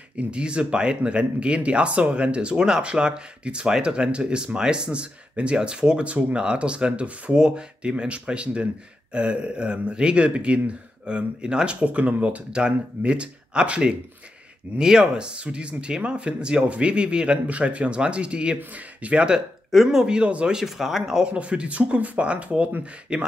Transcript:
in diese beiden Renten gehen. Die erste Rente ist ohne Abschlag, die zweite Rente ist meistens, wenn sie als vorgezogene Altersrente vor dem entsprechenden Regelbeginn in Anspruch genommen wird, dann mit Abschlägen. Näheres zu diesem Thema finden Sie auf www.rentenbescheid24.de. Ich werde immer wieder solche Fragen auch noch für die Zukunft beantworten. Im